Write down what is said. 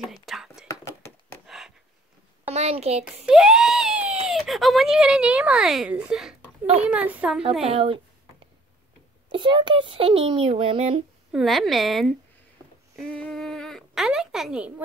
Get adopted. Come on, kids. Yay! Oh, what are you gonna name us? Name us something. About, is it okay if I name you Lemon? Lemon? I like that name.